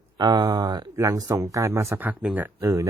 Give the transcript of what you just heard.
หลังสงกรานต์มาสักพักหนึ่งอ่ะเออ